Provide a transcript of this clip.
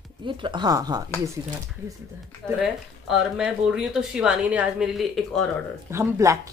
ये हाँ हाँ, ये सीधा है, ये सीधा है। और मैं बोल रही हूँ तो शिवानी ने आज मेरे लिए एक और ऑर्डर, हम ब्लैक।